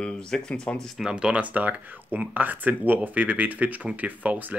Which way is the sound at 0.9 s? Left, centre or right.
Centre.